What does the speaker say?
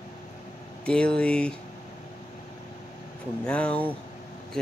Daily from now.